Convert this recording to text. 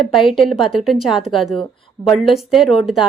బయట వెళ్ళి బతకటం చేత కాదు, బళ్ళు వస్తే రోడ్డు.